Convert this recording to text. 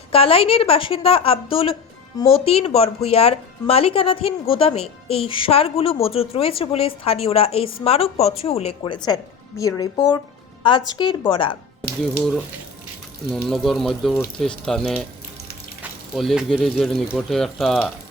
কালাইনের বাসিন্দা আব্দুল মতিন বরভুইয়ার মালিকানাধীন গোদামে এই সারগুলো মজুত রয়েছে বলে স্থানীয়রা এই স্মারকপত্রে উল্লেখ করেছেন। ব্যুরো রিপোর্ট, আজকের বরাক। সিদ্ধিপুর নুননগর মধ্যবর্তী স্থানে অলির গ্যারেজের নিকটে একটা